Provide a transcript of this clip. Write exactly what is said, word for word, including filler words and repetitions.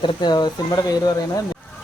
ചിത്രത്തെ സിനിമയുടെ പേര് പറയുന്നത്.